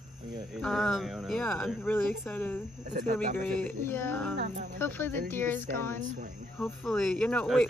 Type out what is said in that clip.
Yeah, I'm really excited. It's gonna be great. Yeah. Hopefully the deer is gone. Hopefully. You know, wait.